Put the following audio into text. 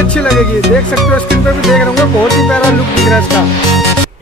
अच्छी लगेगी। देख सकते हो स्क्रीन पे भी देख रहे होंगे, बहुत ही प्यारा लुक दिख रहा है इसका।